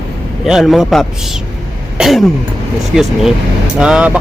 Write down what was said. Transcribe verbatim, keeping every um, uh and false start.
Yan mga paps. Excuse me. Na.